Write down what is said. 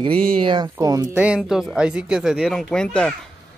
Alegría, contentos. Ahí sí que se dieron cuenta.